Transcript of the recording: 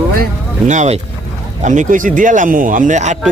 না ভাই, আমি কইছি দিয়ালাম, আপনি আটটু।